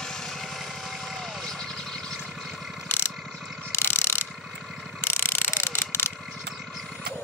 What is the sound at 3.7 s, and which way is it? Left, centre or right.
Mechanisms, left.